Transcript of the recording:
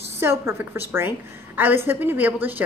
So perfect for spring. I was hoping to be able to show